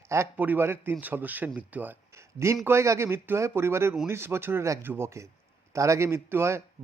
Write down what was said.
এক পরিবারের তিন সদস্যের মৃত্যু হয়। দিন কয়েক আগে মৃত্যু হয় পরিবারের 19 বছরের এক যুবকের। তার আগে মৃত্যু হয়।